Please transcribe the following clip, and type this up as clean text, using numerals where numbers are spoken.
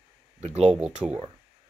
the global tour.